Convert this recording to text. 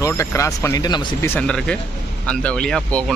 ரோட்டை கிராஸ் பண்ணிவிட்டு நம்ம சிட்டி சென்டருக்கு அந்த வழியாக போகணும்.